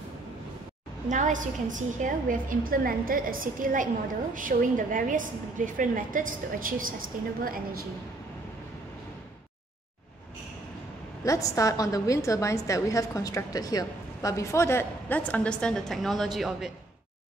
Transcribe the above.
Now, as you can see here, we have implemented a city-like model showing the various different methods to achieve sustainable energy. Let's start on the wind turbines that we have constructed here. But before that, let's understand the technology of it.